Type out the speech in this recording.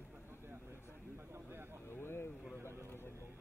Ouais.